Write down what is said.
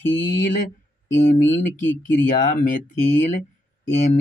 Amine की क्रिया, methyl.